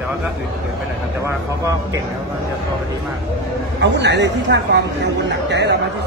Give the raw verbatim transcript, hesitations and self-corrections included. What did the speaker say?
แต่ว่าก็อืดๆไปหน่อยครับแต่ว่าเขาก็เก่งครับเขาเตรียมตัวมาดีมาก อาวุธไหนเลยที่สร้างความกังวลหนักใจให้เรามากที่